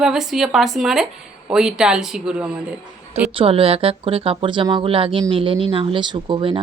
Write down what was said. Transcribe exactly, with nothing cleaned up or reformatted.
ভাবে শুয়ে পাশ মারে, ওইটা আলসি গরু আমাদের। তো চলো এক এক করে কাপড় জামাগুলো আগে মেলে নি, না হলে শুকোবে না।